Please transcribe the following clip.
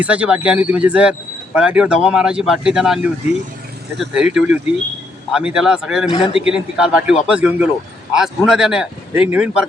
विसाची बाटली आणली होती, म्हणजे जर पराठीवर दवा मारायची बाटली त्यांना आणली होती, त्याच्यात थैली ठेवली होती. आम्ही त्याला सगळ्यांना विनंती केली आणि ती काल बाटली वापस घेऊन गेलो. आज पुन्हा त्याने एक नवीन प्रकार.